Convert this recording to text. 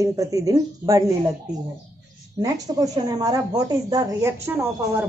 प्रतिदिन बढ़ने लगती है। नेक्स्ट क्वेश्चन है हमारा, what is the reaction of our